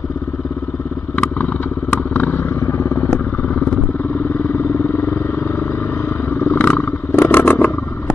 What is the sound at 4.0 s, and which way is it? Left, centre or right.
Vehicle, left.